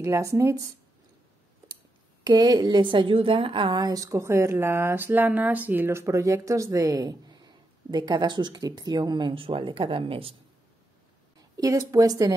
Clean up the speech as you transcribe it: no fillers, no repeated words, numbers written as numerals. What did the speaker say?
Glass Knits, que les ayuda a escoger las lanas y los proyectos de cada suscripción mensual, de cada mes. Y después tenemos